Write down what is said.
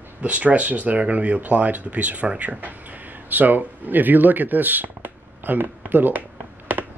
the stresses that are going to be applied to the piece of furniture. So if you look at this little